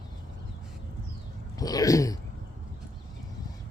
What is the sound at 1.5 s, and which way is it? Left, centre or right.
Speech, centre.